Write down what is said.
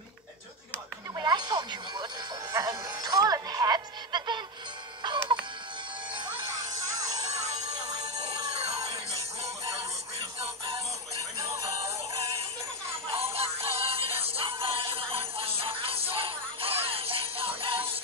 The way I thought you would. Taller, perhaps, but then... Oh. What the hell are you guys doing? Well, you're not leaving this room until you agree to stop this modeling thing once and for all. This isn't gonna work, you guys. Why don't you understand? I'm doing what I can.